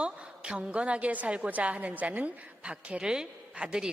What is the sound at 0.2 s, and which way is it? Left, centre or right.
A woman's voice, centre.